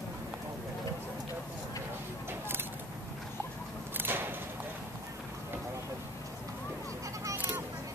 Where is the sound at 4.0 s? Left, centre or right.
Right.